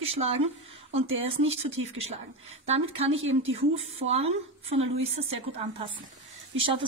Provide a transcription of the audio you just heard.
Geschlagen und der ist nicht so tief geschlagen. Damit kann ich eben die Hufform von der Luisa sehr gut anpassen. Wie schaut das